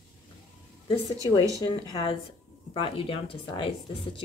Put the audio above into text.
This situation has brought you down to size. This